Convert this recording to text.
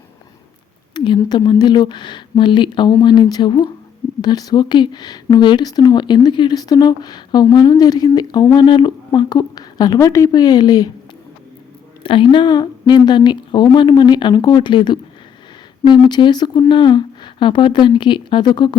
ఎంతమందిలో మళ్ళీ అవమానించావు. That's okay. నువ్వు ఏడుస్తున్నావు, ఎందుకు ఏడుస్తున్నావు? అవమానం జరిగింది, అవమానాలు మాకు అలవాటైపోయాయిలే. అయినా నేను దాన్ని అవమానమని అనుకోవట్లేదు. మేము చేసుకున్న అపార్థానికి అదొక.